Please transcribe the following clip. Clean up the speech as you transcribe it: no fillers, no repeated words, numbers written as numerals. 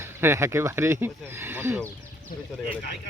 একেবারেই। চলে গেল।